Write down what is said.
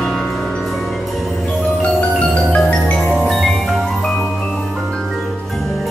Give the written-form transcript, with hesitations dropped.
(no speech)